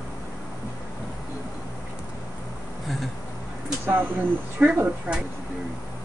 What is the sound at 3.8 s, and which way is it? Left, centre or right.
Speech, right.